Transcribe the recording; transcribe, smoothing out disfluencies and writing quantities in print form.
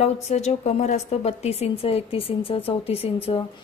ब्लाऊजचा जो कमर असतो 32 inch, 31 inch, 34 inch.